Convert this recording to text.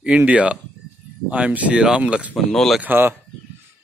India. I am Sri Ram Lakshman Nolakha.